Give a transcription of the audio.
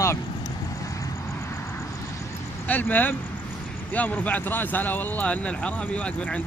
المهم يوم رفعت راسها، لا والله ان الحرامي واقف عند.